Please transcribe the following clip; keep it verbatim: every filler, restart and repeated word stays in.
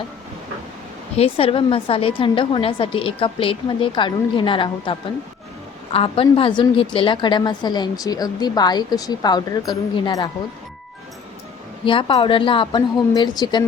हे सर्व मसाले थंड होण्यासाठी एका प्लेटमध्ये काढून घेणार आहोत आपण. आपण भाजून घेतलेल्या खड्या मसाल्यांची अगदी बारीक अशी पावडर करून घेणार आहोत. या पावडरला आपण होममेड चिकन.